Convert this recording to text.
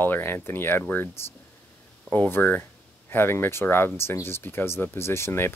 Or Anthony Edwards over having Mitchell Robinson just because of the position they